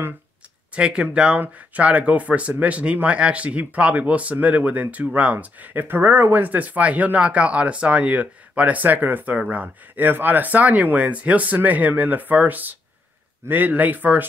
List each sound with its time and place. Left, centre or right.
0.7 s a man's voice: centre